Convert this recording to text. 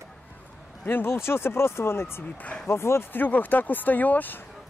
Блин, получился просто 180 whip. Во флэт-трюках так устаешь.